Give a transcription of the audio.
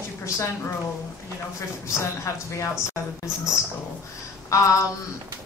50% rule, you know, 50% have to be outside the business school.